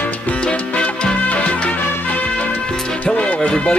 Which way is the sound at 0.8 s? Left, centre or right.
Left.